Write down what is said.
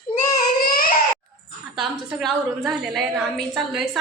आता आमचं सगळं आवरून झालेलं आहे ना, आम्ही चाललोय.